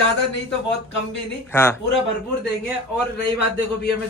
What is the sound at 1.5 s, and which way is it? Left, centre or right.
Speech, centre.